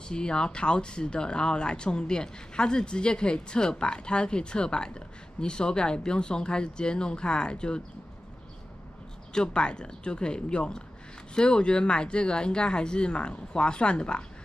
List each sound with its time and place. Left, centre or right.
0.1 s speech: left
9.3 s speech: left